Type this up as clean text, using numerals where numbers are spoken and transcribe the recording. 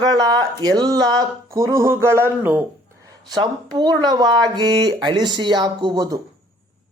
ಎಲ್ಲ ಕುರುಹುಗಳನ್ನು ಸಂಪೂರ್ಣವಾಗಿ ಅಳಿಸಿಹಾಕುವುದು.